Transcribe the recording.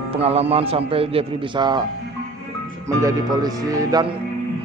Pengalaman sampai Jeffrey bisa menjadi polisi dan.